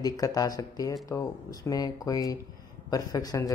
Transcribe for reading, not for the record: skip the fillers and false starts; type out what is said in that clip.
दिक्कत आ सकती है, तो उसमें कोई परफेक्शन।